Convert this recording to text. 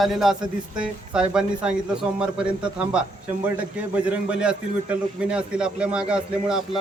आलेलं असं दिसतंय. साहेबांनी सांगितलं सोमवारपर्यंत थांबा. 100% बजरंगबली असतील, विठ्ठल रुक्मिणी असतील, आपल्या मागं असल्यामुळे आपला.